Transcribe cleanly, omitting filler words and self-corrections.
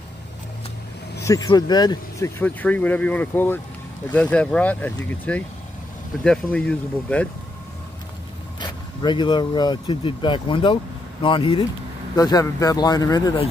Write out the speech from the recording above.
6-foot bed, 6-foot tree, whatever you want to call it. It does have rot, as you can see, but definitely usable bed. Regular tinted back window, non-heated. Does have a bed liner in it, as